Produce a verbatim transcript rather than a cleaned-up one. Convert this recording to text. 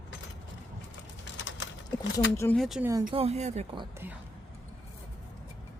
고정 좀 해주면서 해야 될 것 같아요.